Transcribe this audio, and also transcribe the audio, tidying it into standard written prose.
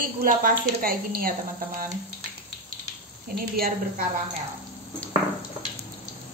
Gula pasir kayak gini ya teman-teman. Ini biar berkaramel.